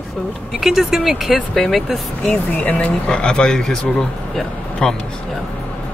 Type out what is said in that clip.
Food. You can just give me a kiss, babe. Make this easy, and then you can. If I give you a kiss, we'll go? Yeah. Promise. Yeah.